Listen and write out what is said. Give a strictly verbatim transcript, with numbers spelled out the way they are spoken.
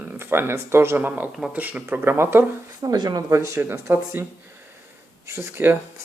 Fajne jest to, że mamy automatyczny programator. Znaleziono dwadzieścia jeden stacji. Wszystkie.